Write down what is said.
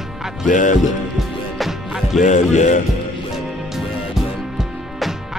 Yeah.